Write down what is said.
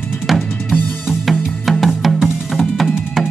(no speech)